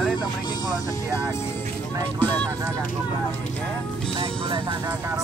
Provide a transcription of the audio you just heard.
Teng mriki kula sediakake. Nek golek sandal kanggo mlae nggih. Nek golek sandal karo.